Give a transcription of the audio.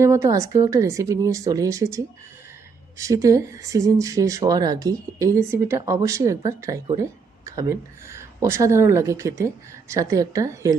মতো আজকেও একটা রেসিপি নিয়ে চলে এসেছি। শীতের সিজন শেষ হওয়ার আগেই এই রেসিপিটা অবশ্যই একবার ট্রাই করে খাবেন, অসাধারণ লাগে খেতে, সাথে একটা হেলদি।